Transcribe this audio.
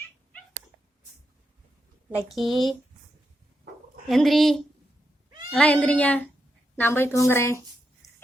Lucky எந்திரி, எல்லாம் எந்திரிங்க, நான் போய் தூங்குறேன்.